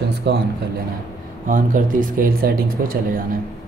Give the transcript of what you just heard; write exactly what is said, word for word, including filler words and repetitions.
को ऑन कर लेना है। ऑन करते ही स्केल सेटिंग्स पे चले जाना है।